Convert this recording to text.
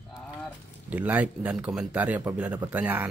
Di like dan komentari apabila ada pertanyaan.